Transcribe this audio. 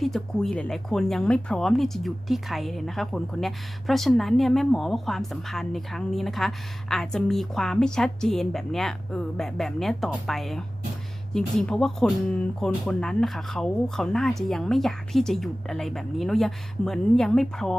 ที่จะคุยหลาย ๆ คนยังไม่พร้อมที่จะหยุดที่ใครเลยนะคะ คนคนนี้เพราะฉะนั้นเนี่ยแม่หมอว่าความสัมพันธ์ในครั้งนี้นะคะ อาจจะมีความไม่ชัดเจนแบบเนี้ยเออแบบเนี้ยต่อไป จริง ๆ เพราะว่าคนคนคนนั้นนะคะเขาน่าจะยังไม่อยากที่จะหยุดอะไรแบบนี้เนาะยังเหมือนยังไม่พร้อม